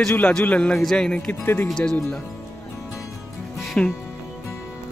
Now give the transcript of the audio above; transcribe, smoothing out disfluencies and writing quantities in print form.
झूला झूलन लग जाए ना, कितने दिख जा झूला।